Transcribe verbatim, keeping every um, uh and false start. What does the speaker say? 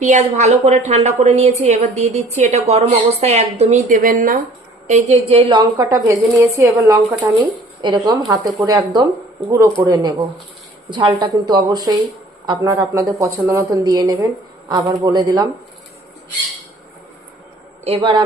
পেঁয়াজ ভালো করে ঠান্ডা করে নিয়েছি, এবার দিয়ে দিচ্ছি। এটা গরম অবস্থায় একদমই দেবেন না। এই যে যে লঙ্কাটা ভেজে নিয়েছি, এবার লঙ্কাটা আমি এরকম হাতে করে একদম গুঁড়ো করে নেব। ঝালটা কিন্তু অবশ্যই আপনারা আপনাদের পছন্দ মতন দিয়ে নেবেন, আবার বলে দিলাম। এবার।